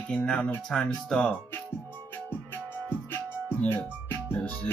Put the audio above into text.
Out, no time to stall. Yeah, real shit.